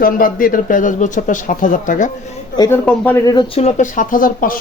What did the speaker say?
বাদ দিয়ে এটার প্রাইস আসবে হচ্ছে আপনার 7,000 টাকা। এটার কোম্পানির রেট হচ্ছিল আপনার 7,500।